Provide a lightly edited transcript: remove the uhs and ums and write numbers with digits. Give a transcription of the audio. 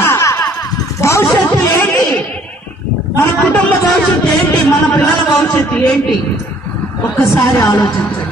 భవిష్యత్తు ఏంటి? మన కుటుంబ భవిష్యత్తు ఏంటి? మన పిల్లల భవిష్యత్తు ఏంటి? ఒక్కసారి ఆలోచించండి.